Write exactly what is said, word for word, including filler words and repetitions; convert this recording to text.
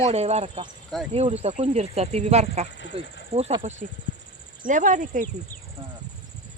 मोड आहे बारका. काय? एवढीसा कुंजीरचा, ती बी बारका. कुठे? ऊसापाशी लय बारीक आहे ती. हा.